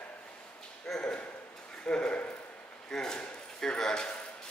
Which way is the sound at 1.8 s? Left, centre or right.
Centre.